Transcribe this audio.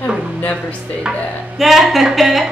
I would never say that.